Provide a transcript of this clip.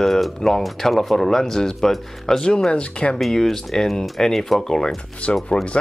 The long telephoto lenses, but a zoom lens can be used in any focal length. So for example,